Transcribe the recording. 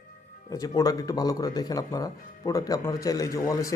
যে প্রোডাক্ট একটু ভালো করে দেখেন আপনারা। প্রোডাক্টে আপনারা চাইলে এই যে ওয়ালে।